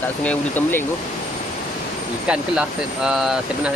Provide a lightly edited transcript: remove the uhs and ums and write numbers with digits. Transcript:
Sungai Ulu Tembeling tu. Ikan kelah saya pernah.